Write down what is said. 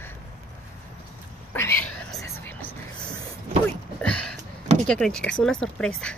A ver, vamos a subirnos. Uy. ¿Y qué creen, chicas? Una sorpresa.